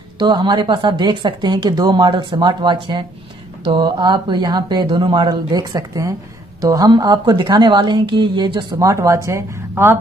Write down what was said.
तो हमारे पास आप देख सकते हैं कि दो model smart watch हैं, तो आप यहाँ पे दोनों मॉडल देख सकते हैं। तो हम आपको दिखाने वाले हैं कि ये जो स्मार्ट वॉच है आप।